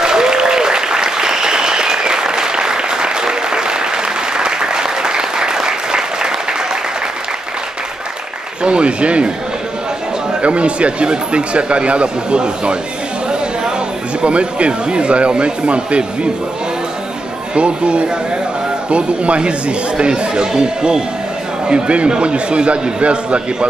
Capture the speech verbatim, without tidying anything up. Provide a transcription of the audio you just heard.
Som no Engenho é uma iniciativa que tem que ser acarinhada por todos nós, principalmente porque visa realmente manter viva todo, toda uma resistência de um povo que veio em condições adversas aqui para